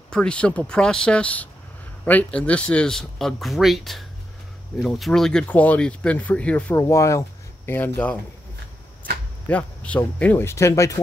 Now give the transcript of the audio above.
Pretty simple process, right? And this is a great, you know, it's really good quality. It's been here for a while. And yeah, so anyways, 10 by 20.